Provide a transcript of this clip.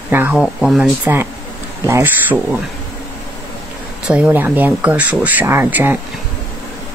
然后我们再来数，左右两边各数12针。